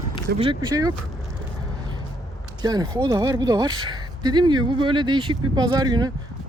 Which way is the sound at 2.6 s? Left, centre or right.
Centre.